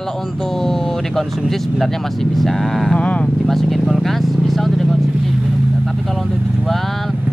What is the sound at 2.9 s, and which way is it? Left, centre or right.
Speech, left.